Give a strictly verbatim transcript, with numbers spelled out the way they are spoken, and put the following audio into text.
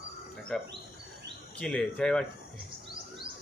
นะครับ ขี้เหร่ใช่ว่า